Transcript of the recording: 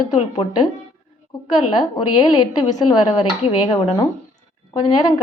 தூள் போட்டு குக்கரில் ஒரு 7-8 விசில் வர வரைக்கும் வேக விடணும். கொஞ்ச நேரம்.